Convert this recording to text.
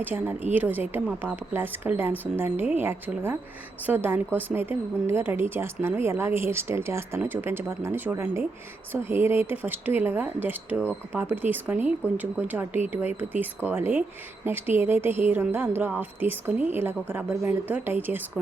Channel. ఈ రోజు అయితే మా పాప క్లాసికల్ డ్యాన్స్ ఉందండి యాక్చువల్గా. సో దానికోసం అయితే ముందుగా రెడీ చేస్తున్నాను. ఎలాగ హెయిర్ స్టైల్ చేస్తానో చూపించబోతున్నాను చూడండి. సో హెయిర్ అయితే ఫస్ట్ ఇలాగా జస్ట్ ఒక పాపిడి తీసుకొని కొంచెం కొంచెం అటు ఇటువైపు తీసుకోవాలి. నెక్స్ట్ ఏదైతే హెయిర్ ఉందో అందులో ఆఫ్ తీసుకొని ఇలాగ ఒక రబ్బర్ బ్యాండ్తో టై చేసుకోండి.